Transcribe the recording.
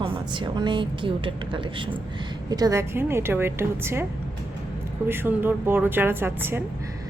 কম আছে, অনেক কিউট একটা কালেকশন। এটা দেখেন, এটা ওয়েটটা হচ্ছে খুবই সুন্দর, বড় যারা চাচ্ছেন।